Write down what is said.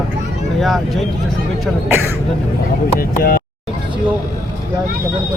या जयंतीच्या शुभेच्छा व्यक्त करतो. धन्यवाद. महापुरुषाच्या CO या नगर.